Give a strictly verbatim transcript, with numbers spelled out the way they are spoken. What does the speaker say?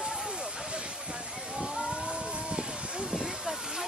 위에까지.